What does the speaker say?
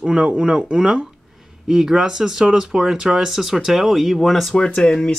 111. Y gracias a todos por entrar a este sorteo y buena suerte en mi